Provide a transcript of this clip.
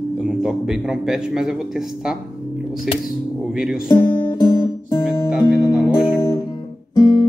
Eu não toco bem trompete, mas eu vou testar para vocês ouvirem o som. O instrumento está à venda na loja.